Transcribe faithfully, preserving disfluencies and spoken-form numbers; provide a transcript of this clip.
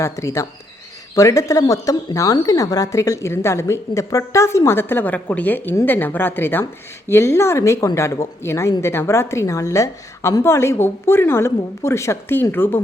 நவராத்திரி தான். வருடத்தில் மொத்தம் நான்கு நவராத்திரிகள் இருந்தாலுமே இந்த புரட்டாசி மாதத்தில் வரக்கூடிய இந்த நவராத்திரி தான் எல்லாருமே கொண்டாடுவோம். ஏன்னா இந்த நவராத்திரி நாளில் அம்பாளை ஒவ்வொரு நாளும் ஒவ்வொரு சக்தியின் ரூபம்.